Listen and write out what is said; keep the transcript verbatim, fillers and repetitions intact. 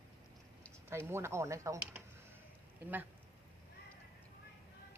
ใส่ม้วนอ่อนได้สอง เห็นไหม